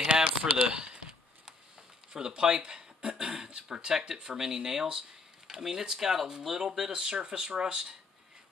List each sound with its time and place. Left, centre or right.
0.1 s a sound: right
0.7 s speech: right
2.1 s speech: right
4.4 s speech: centre